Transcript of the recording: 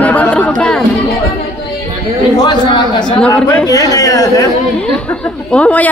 Me voy a trastocar. No, porque hoy voy a